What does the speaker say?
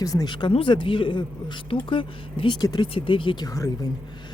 Знижка. Ну, за дві штуки 239 гривень.